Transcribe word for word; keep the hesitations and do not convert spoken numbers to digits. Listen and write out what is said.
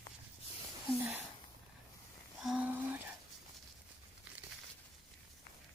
นะ พอด